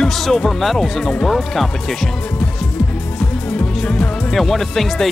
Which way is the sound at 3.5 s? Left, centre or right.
Left.